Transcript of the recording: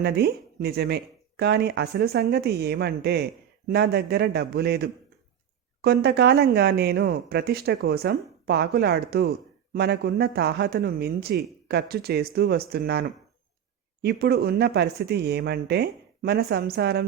అన్నది నిజమే. కానీ అసలు సంగతి ఏమంటే నా దగ్గర డబ్బు లేదు. కొంతకాలంగా నేను ప్రతిష్ట కోసం పాకులాడుతూ మనకున్న తాహతను మించి ఖర్చు చేస్తూ వస్తున్నాను. ఇప్పుడు ఉన్న పరిస్థితి ఏమంటే మన సంసారం.